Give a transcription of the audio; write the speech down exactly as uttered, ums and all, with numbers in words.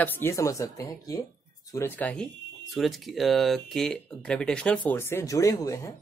आप ये समझ सकते हैं कि ये सूरज का ही सूरज के ग्रेविटेशनल फोर्स से जुड़े हुए हैं।